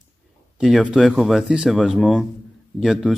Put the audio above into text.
Και γι' αυτό έχω βαθύ σεβασμό για τους